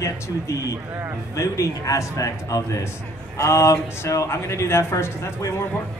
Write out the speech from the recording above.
Get to the voting aspect of this. So I'm going to do that first because that's way more important.